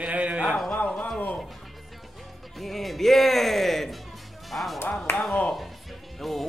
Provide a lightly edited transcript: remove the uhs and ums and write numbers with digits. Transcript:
Mira, mira, mira. Vamos, vamos, vamos. Bien, bien. Vamos, vamos, vamos. No.